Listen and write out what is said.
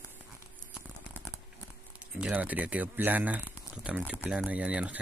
Ya la batería quedó plana, totalmente plana, ya no está.